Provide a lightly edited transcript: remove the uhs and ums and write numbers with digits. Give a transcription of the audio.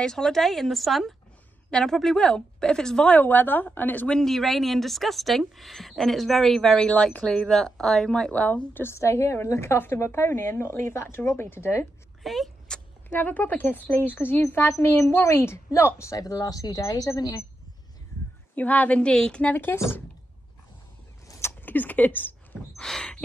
Holiday in the sun, then I probably will. But if it's vile weather and it's windy, rainy and disgusting, then it's very, very likely that I might well just stay here and look after my pony and not leave that to Robbie to do. Hey, can I have a proper kiss, please? Because you've had me in worried lots over the last few days, haven't you? You have indeed. Can I have a kiss? Kiss, kiss.